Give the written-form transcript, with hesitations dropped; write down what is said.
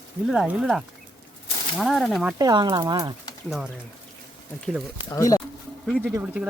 இல்லடா இல்லடா, மனோரண்ணே மட்டையை வாங்கலாமா? இந்த வரேன், கீழே போ. கீழே தூக்கிச்சட்டி பிடிச்சிக்கடா.